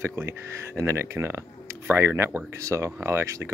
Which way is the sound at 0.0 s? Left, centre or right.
Right.